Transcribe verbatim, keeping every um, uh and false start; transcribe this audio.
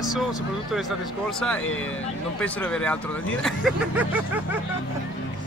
Soprattutto l'estate scorsa, e non penso di avere altro da dire.